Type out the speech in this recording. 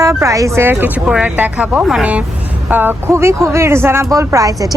প্রাইসের কিছু প্রোডাক্ট দেখাবো, মানে খুবই খুবই রিজনেবল প্রাইসে।